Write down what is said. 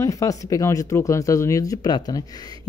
É fácil você pegar um de troco lá nos Estados Unidos de prata, né?